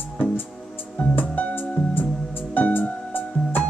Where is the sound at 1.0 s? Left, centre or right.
Left.